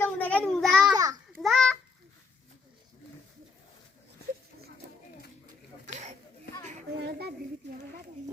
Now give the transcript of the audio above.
যা।